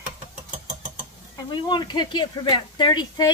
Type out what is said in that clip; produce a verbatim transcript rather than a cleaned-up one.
And we want to cook it for about thirty seconds.